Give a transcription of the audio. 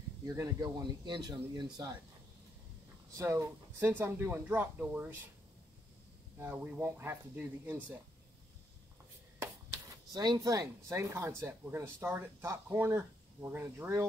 You're going to go on the inch on the inside. So since I'm doing drop doors, we won't have to do the inset. Same thing, same concept. We're going to start at the top corner. We're going to drill.